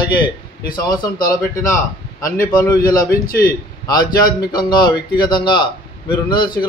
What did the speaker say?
అలాగే ఈ సంవత్సరం తలపెట్టిన అన్ని పనులు లభించి ఆధ్యాత్మికంగా, వ్యక్తిగతంగా మీరు ఉన్నత శిఖరాలు.